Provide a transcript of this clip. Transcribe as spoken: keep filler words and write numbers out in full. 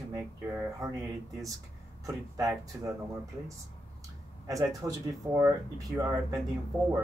To make your herniated disc put it back to the normal place. As I told you before, if you are bending forward,